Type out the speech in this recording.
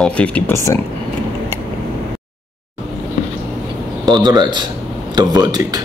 Or 50%. Alright, the verdict.